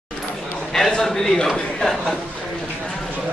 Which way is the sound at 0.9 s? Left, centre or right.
Centre.